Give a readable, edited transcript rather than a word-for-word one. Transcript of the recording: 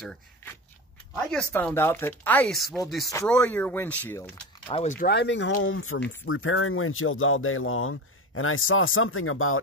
I just found out that ice will destroy your windshield. I was driving home from repairing windshields all day long, and I saw something about